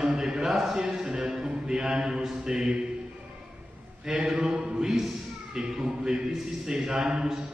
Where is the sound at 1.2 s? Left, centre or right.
Centre.